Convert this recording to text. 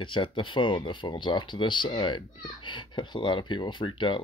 It's at the phone. The phone's off to the side. A lot of people freaked out.